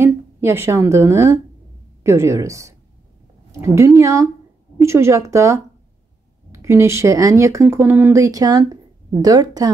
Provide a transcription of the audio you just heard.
Yaşandığını görüyoruz. Dünya 3 Ocak'ta Güneş'e en yakın konumundayken 4